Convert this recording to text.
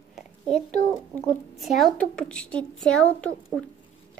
Ето го цялото, почти цялото.